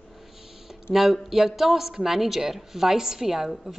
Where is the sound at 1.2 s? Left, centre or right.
Centre.